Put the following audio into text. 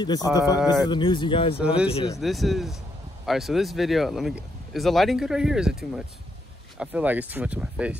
This is the news you guys want to hear. All right, so this video, let me get, is the lighting good right here or is it too much? I feel like it's too much of my face.